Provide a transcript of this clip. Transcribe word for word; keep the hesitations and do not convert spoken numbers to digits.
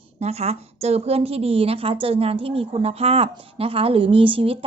นะคะ เจอเพื่อนที่ดีนะคะ เจองานที่มีคุณภาพนะคะ หรือมีชีวิต